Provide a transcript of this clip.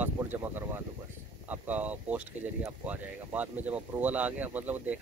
Passport जमा करवा दो, बस आपका पोस्ट के ज़रिए आपको आ जाएगा। बाद में जब अप्रूवल आ गया, मतलब देखा।